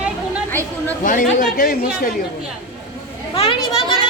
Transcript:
આપ્યું નથી. પાણી વગર કેવી મુશ્કેલીઓ પડે? પાણી વગર.